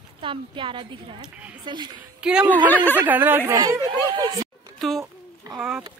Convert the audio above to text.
इतना प्यारा दिख रहा है। कीड़ा मकोड़े जैसे घर लग रहा है। तो आप।